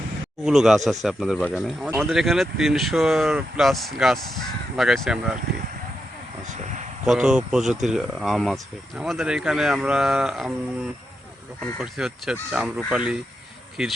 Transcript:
কতগুলো গাছ আছে আপনাদের বাগানে? আমাদের এখানে 300 প্লাস গাছ লাগাইছি আমরা আর কি। আচ্ছা, কত প্রজাতির আম আছে? আমাদের এখানে আমরা আম রোপণ করছি হচ্ছে আম রূপালি, ক্ষীর।